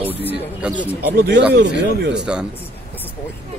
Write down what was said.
Die ganzen Abla duyamıyorum, Sachen ziehen. duyamıyorum. Bis dann.